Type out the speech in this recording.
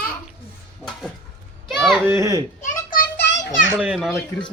அதாவது பொம்பளைய நாளை.